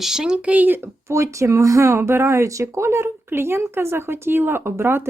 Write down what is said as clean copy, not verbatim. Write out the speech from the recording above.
Потім, обираючи колір, клієнтка захотіла обрати.